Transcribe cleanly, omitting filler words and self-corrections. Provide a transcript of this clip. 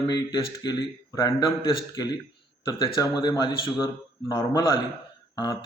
मी test केली, random test केली, तर त्याच्यामध्ये माझी शुगर नॉर्मल आली.